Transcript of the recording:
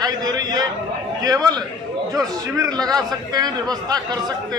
दिखाई दे रही है। केवल जो शिविर लगा सकते हैं, व्यवस्था कर सकते।